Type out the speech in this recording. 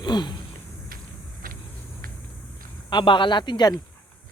Ah, bakal natin dyan.